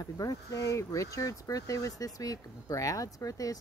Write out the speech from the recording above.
Happy birthday. Richard's birthday was this week. Brad's birthday is